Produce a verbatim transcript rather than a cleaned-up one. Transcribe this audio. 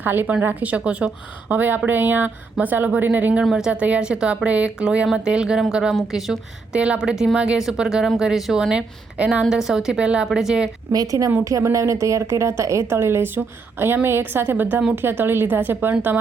ખાલી પણ રાખી શકો છો. હવે આપણે અહીંયા મસાલો ભરીને રીંગણ મરચાં તૈયાર છે, તો આપણે એક લોયામાં તેલ ગરમ કરવા મૂકીશું. તેલ આપણે ધીમા ગેસ ઉપર ગરમ કરીશું અને એના અંદર સૌથી પહેલાં આપણે જે મેથીના મુઠિયા બનાવીને તૈયાર કર્યા હતા એ તળી લઈશું. અહીંયા મેં એકસાથે બધા મુઠિયા તળી લીધા છે, પણ તમારે.